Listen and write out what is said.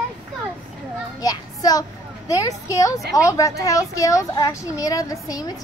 Yeah, so their scales, all reptile scales, are actually made out of the same material.